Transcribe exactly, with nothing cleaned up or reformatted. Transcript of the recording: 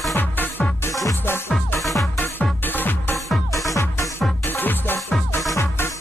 Gusta. Gusta.